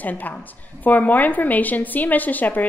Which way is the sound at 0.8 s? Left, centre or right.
Left.